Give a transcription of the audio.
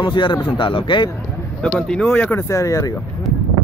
Vamos a ir a representarla, ¿ok? Lo continúo ya con ustedes ahí arriba.